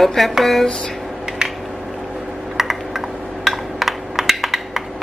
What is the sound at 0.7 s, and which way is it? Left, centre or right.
Speech, left.